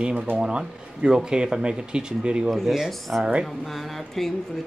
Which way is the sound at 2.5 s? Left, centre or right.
Centre.